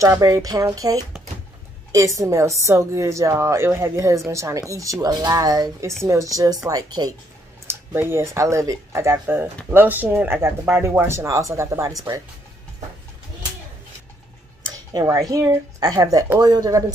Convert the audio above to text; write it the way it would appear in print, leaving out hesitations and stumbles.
Strawberry pound cake. It smells so good, y'all. It will have your husband trying to eat you alive. It smells just like cake. But yes, I love it. I got the lotion, I got the body wash, and I also got the body spray. And right here, I have that oil that I've been